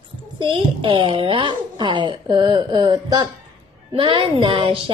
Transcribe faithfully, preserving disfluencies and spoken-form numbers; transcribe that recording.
Si Era ay uutot. Mana.